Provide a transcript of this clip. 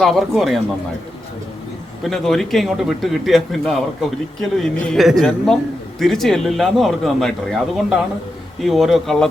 അവർക്കും അറിയാം നന്നായിട്ട്. പിന്നെ ഇത് ഒരിക്കൽ ഇങ്ങോട്ട് വിട്ട് കിട്ടിയാൽ പിന്നെ അവർക്ക് ഒരിക്കലും ഇനി ഈ ജന്മം തിരിച്ചു ചെല്ലില്ല എന്നും അവർക്ക് നന്നായിട്ടറിയാം. അതുകൊണ്ടാണ് ഈ ഓരോ കള്ള.